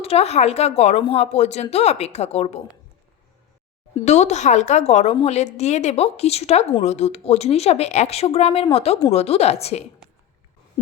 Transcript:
দুধটা হালকা গরম হওয়া পর্যন্ত অপেক্ষা করব। দুধ হালকা গরম হলে দিয়ে দেব কিছুটা গুঁড়ো দুধ। ওজন হিসাবে 100 গ্রামের মতো গুঁড়ো দুধ আছে।